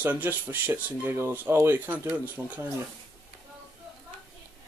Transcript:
And just for shits and giggles. Oh wait, you can't do it in this one, can you?